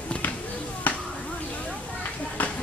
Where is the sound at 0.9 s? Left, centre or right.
Left.